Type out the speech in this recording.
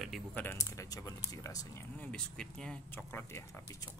Dibuka dan kita coba untuk si rasanya. Ini biskuitnya coklat ya, lapis coklat.